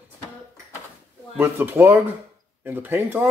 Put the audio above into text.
With the plug and the paint on.